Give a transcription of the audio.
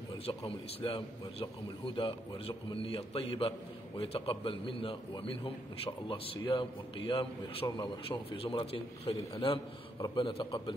ويرزقهم الإسلام ويرزقهم الهدى ويرزقهم النية الطيبة، ويتقبل منا ومنهم إن شاء الله الصيام والقيام، ويحشرنا ويحشرهم في زمرة خير الأنام. ربنا تقبل.